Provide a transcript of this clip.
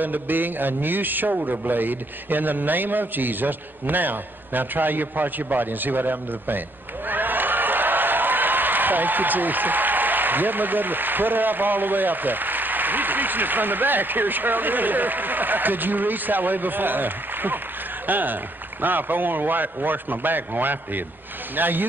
Into being a new shoulder blade in the name of Jesus. Now try your part of your body and see what happened to the pain. Thank you, Jesus. Give him a good one. Put it up all the way up there. He's reaching it from the back here, Charlie. Could you reach that way before? No, if I want to wash my back, my wife did. Now you